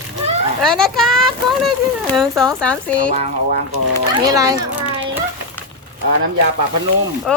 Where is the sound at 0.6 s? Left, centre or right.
Centre.